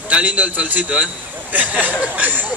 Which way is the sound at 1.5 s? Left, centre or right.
Right.